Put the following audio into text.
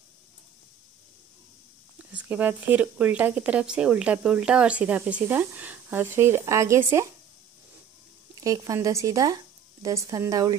उसके बाद फिर उल्टा की तरफ से उल्टा पे उल्टा और सीधा पे सीधा, और फिर आगे से एक फंदा सीधा, 10 फंदा उल्टा।